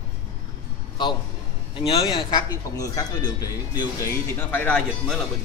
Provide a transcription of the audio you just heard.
Không. Nhớ nha, khác với phòng ngừa khác với điều trị. Điều trị thì nó phải ra dịch mới là bình.